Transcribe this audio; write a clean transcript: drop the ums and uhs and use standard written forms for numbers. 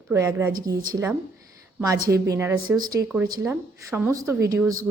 প্রয়াগরাজ গিয়েছিলাম, মাঝে বেনারসেও স্টে করেছিলাম। সমস্ত ভিডিওসগুলো।